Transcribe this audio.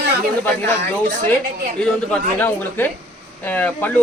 இது வந்து பார்த்தீங்கன்னா ப்ளவுஸு. இது வந்து பார்த்தீங்கன்னா உங்களுக்கு பல்லு.